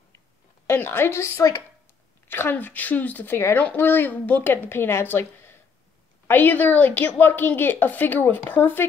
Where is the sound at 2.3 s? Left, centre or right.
Left.